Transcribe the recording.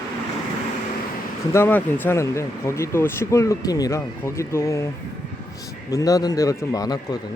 그나마 괜찮은데 거기도 시골 느낌이라 거기도 문 닫은 데가 좀 많았거든요.